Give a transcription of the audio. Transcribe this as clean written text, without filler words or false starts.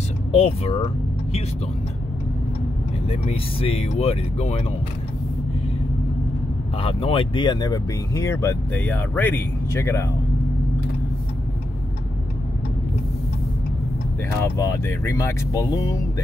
Over Houston. And let me see what is going on. I have no idea, never been here, but they are ready. Check it out. They have the Remax balloon.